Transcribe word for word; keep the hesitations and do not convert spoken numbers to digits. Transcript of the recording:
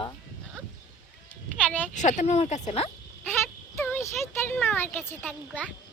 কেন? শয়তান মামার কাছে না? হ্যাঁ, তুমি শয়তান মামার কাছে থাকবা।